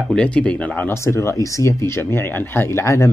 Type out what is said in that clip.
بين العناصر الرئيسية في جميع أنحاء العالم.